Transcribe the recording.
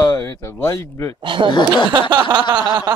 Это Владик, блядь.